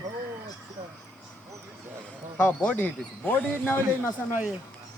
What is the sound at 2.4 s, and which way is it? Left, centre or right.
A man's voice, left.